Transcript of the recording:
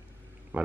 Maar